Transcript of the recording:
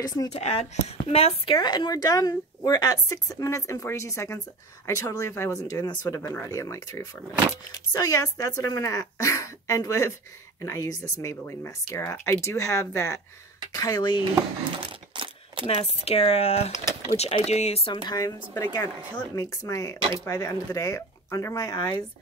I just need to add mascara and we're done. We're at 6 minutes and 42 seconds. I totally, if I wasn't doing this, would have been ready in like 3 or 4 minutes. So yes, that's what I'm gonna end with. And I use this Maybelline mascara. I do have that Kylie mascara, which I do use sometimes, but again, I feel it makes my, like, by the end of the day, under my eyes.